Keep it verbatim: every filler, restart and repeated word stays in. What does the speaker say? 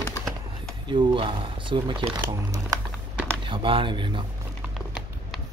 อยู่อ่าซูเปอร์มาร์เก็ตของ แถวบ้านเลยเนาะ